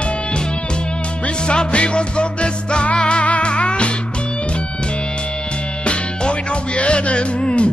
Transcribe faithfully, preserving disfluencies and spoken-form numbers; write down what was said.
Mis amigos, ¿dónde están? Hoy no vienen.